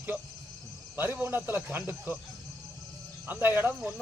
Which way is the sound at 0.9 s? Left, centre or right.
Right.